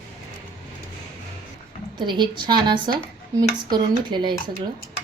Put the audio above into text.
तर हे छान असं मिक्स करून घेतलेलं आहे सगळं.